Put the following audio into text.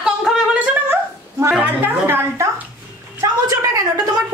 কম খাবে বলেছো না মা? ডালটা চামচ ওটা কেন? ওটা তোমার।